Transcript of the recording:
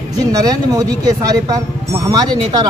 जिन नरेंद्र मोदी के इशारे पर हमारे नेता।